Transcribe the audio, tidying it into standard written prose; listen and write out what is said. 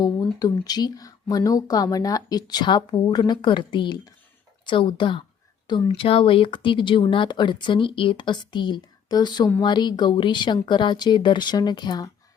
होऊन तुमची मनोकामना, इच्छा पूर्ण करतील. 14. तुमच्या वैयक्तिक जीवनात अडचणी येत असतील तर सोमवारी गौरी शंकराचे दर्शन घ्या.